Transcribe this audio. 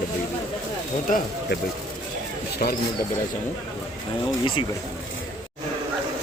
75. ఎంత? 70. స్టార్కి 170 రాసాము. మేము ఈసీకి పెడతాము.